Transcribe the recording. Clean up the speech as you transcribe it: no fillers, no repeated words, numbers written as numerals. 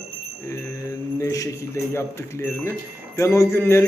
Ne şekilde yaptıklarını. Ben o günleri